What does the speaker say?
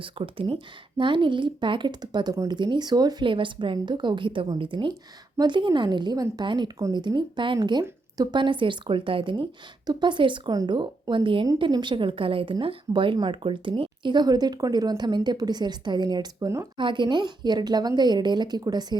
ತೋರಿಸ್ಕೊಡ್ತೀನಿ. ನಾನಿಲ್ಲಿ ಪ್ಯಾಕೆಟ್ ತುಪ್ಪ ತೊಗೊಂಡಿದ್ದೀನಿ. ಸೋಲ್ ಫ್ಲೇವರ್ಸ್ ಬ್ರ್ಯಾಂಡ್ದು ಕೌಘಿ ತೊಗೊಂಡಿದ್ದೀನಿ. ಮೊದಲಿಗೆ ನಾನಿಲ್ಲಿ ಒಂದು ಪ್ಯಾನ್ ಇಟ್ಕೊಂಡಿದ್ದೀನಿ. ಪ್ಯಾನ್ಗೆ ತುಪ್ಪನ ಸೇರಿಸ್ಕೊಳ್ತಾ ಇದ್ದೀನಿ. ತುಪ್ಪ ಸೇರಿಸ್ಕೊಂಡು ಒಂದು 8 ನಿಮಿಷಗಳ ಕಾಲ ಇದನ್ನು ಬಾಯ್ಲ್ ಮಾಡ್ಕೊಳ್ತೀನಿ. ಈಗ ಹುರಿದಿಟ್ಕೊಂಡಿರುವಂಥ ಮೆಂತ್ಯ ಪುಡಿ ಸೇರಿಸ್ತಾ ಇದ್ದೀನಿ 2 ಸ್ಪೂನು. ಹಾಗೆಯೇ 2 ಲವಂಗ, 2 ಏಲಕ್ಕಿ ಕೂಡ.